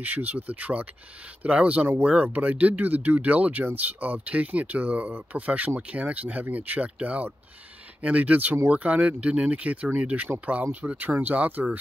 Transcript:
Issues with the truck that I was unaware of, but I did do the due diligence of taking it to professional mechanics and having it checked out. And they did some work on it and didn't indicate there were any additional problems, but it turns out there are